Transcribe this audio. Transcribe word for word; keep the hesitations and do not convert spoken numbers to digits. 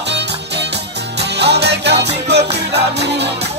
Avec un petit peu plus d'amour.